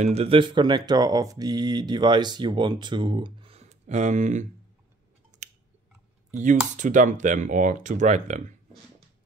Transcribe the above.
In the DIF connector of the device you want to use to dump them or to write them.